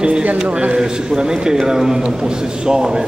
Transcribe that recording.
Di allora. Sicuramente era un possessore.